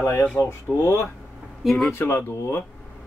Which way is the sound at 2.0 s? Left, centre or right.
Left.